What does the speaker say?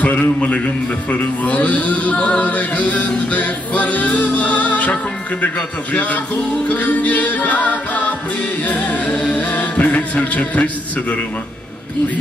Fărâmă legând de fărâmă. Fărâmă legând de fărâmă. Și acum când e gata, prieten. Și acum când e gata, prieten. Priviți-l ce trist se dărâmă.